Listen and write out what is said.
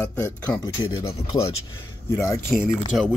Not that complicated of a clutch. You know, I can't even tell which